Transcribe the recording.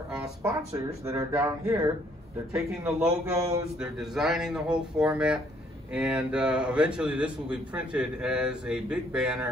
Sponsors that are down here, they're taking the logos, they're designing the whole format, and eventually this will be printed as a big banner.